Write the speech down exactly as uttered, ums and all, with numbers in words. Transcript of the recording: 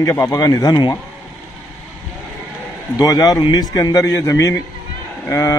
इनके पापा का निधन हुआ। दो हज़ार उन्नीस के अंदर ये ज़मीन।